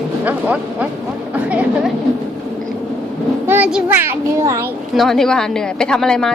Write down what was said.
อ่ะโอ๊ยโอ๊ยโอ๊ย นอนที่บ้านเหนื่อย นอนดีกว่าเหนื่อยไปทำอะไรมา